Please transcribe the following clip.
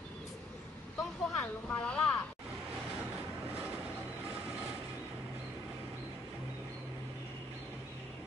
ต้องโทรหาโรงพยาบาลแล้วล่ะ